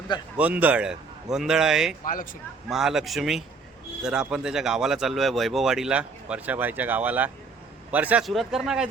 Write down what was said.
गोंधळ. गोंधळ आहे. महालक्ष्मी. महालक्ष्मी. तर आपण त्याच्या गावाला चाललो आहे, वैभववाडीला, परशाभाईच्या गावाला. परशा, सुरुवात कर ना काय.